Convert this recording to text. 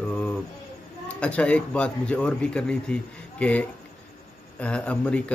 तो अच्छा, एक बात मुझे और भी करनी थी कि अमेरिका।